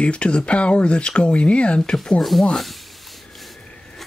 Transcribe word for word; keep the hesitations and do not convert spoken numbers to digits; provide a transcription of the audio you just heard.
To the power that's going in to port one.